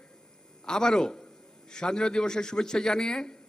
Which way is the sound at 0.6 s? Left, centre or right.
Centre.